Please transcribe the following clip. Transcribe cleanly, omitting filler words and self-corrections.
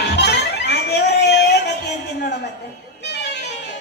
ಆ ದೇವರೇ ಗತಿ ಅಂತೀನಿ ನೋಡ ಮತ್ತೆ.